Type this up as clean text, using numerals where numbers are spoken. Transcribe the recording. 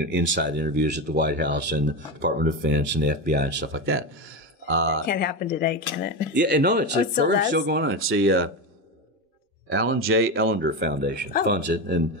Inside interviews at the White House and the Department of Defense and the FBI and stuff like that. Can't happen today, can it? Yeah, no, it's a program's still going on. It's the Alan J. Ellender Foundation funds it, and